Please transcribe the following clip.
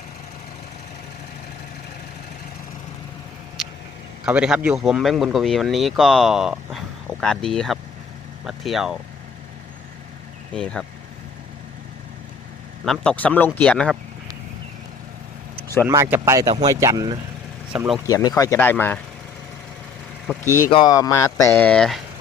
ครับสวัสดีครับอยู่กับผมแบงค์บุญกวีวันนี้ก็ โอกาสดีครับ มาเที่ยว นี่ครับ น้ำตกสำโรงเกียรตินะครับ ส่วนมากจะไปแต่ห้วยจันทร์สำโรงเกียรติไม่ค่อยจะได้มา เมื่อกี้ก็มาแต่